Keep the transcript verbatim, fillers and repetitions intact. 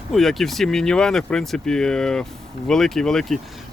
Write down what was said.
Ну, як і всі мінівени, в принципі, великий-великий.